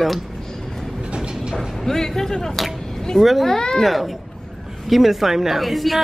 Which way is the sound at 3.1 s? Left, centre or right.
Centre.